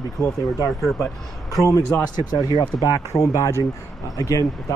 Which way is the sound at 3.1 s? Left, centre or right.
Left.